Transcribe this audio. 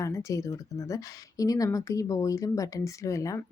ആണ് ചെയ്ത് കൊടുക്കുന്നത്. ഇനി നമുക്ക് ഈ ബോയിലും ബട്ടൺസിലും എല്ലാം.